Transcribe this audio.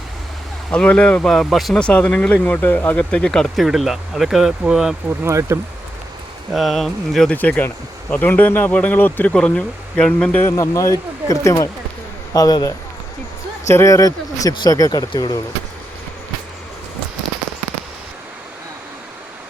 അതുപോലെ ഭക്ഷണ സാധനങ്ങൾ ഇങ്ങോട്ട് അകത്തേക്ക് കടത്തി വിടില്ല. അതൊക്കെ പൂർണ്ണമായിട്ടും നിരോധിച്ചേക്കാണ്. അതുകൊണ്ട് തന്നെ അപകടങ്ങൾ ഒത്തിരി കുറഞ്ഞു. ഗവൺമെൻറ് നന്നായി കൃത്യമായി, അതെ അതെ, ചെറിയ ചെറിയ ചിപ്സൊക്കെ കടത്തി വിടുകയുള്ളൂ.